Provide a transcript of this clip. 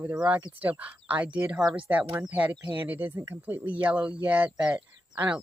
Over the rocket stove. I did harvest that one pattypan. It isn't completely yellow yet, but I don't